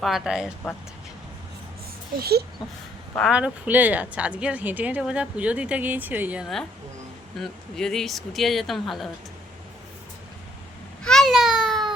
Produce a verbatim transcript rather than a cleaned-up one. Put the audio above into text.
পাটা এরপর থেকে দেখি। উফ, পা আরো ফুলে যাচ্ছে। আজকে হেঁটে হেঁটে বোধহয় পুজো দিতে গিয়েছি ওই জন্য, হ্যাঁ? হুম, যদি স্কুটিয়ে যেতাম ভালো হতো। হ্যালো।